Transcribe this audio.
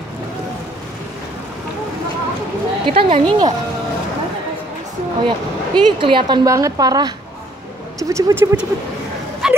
Kita nyanyi nggak? Oh ya, ih kelihatan banget parah. Cepet, cepet, cepet, cepet. Aduh.